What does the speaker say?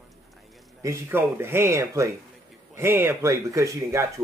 Then she come with the hand play. Hand play because she done got you.